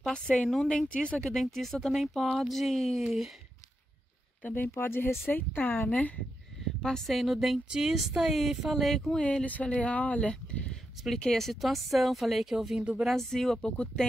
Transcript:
Passei num dentista, que o dentista também pode receitar, né? Passei no dentista e falei com eles, falei, olha, expliquei a situação, falei que eu vim do Brasil há pouco tempo.